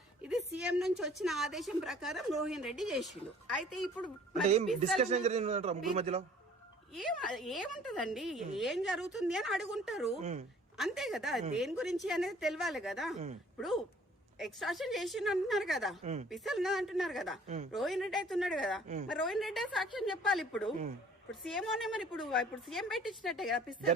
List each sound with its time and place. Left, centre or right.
0.2 s a woman's voice: centre
4.4 s a man's voice: right
6.9 s a woman's voice: centre